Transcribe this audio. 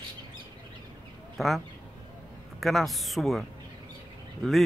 Tá? Fica na sua.